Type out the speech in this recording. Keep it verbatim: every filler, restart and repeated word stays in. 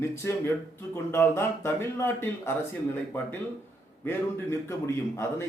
நிச்சயம் ஏற்றுக்கொண்டால்தான் தமிழ்நாட்டில் அரசியல் நிலைப்பாட்டில் வேரூன்றி நிற்க முடியும். அதனை.